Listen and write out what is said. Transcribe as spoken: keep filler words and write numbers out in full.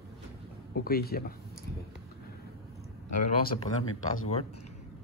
我可以写吗？ A ver, vamos a poner mi password.